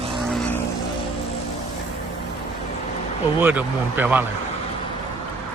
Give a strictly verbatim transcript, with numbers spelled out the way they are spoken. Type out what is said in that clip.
Over the moon แปลว่าอะไร?